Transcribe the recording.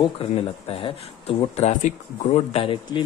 करने लगता है तो वो traffic grow directly.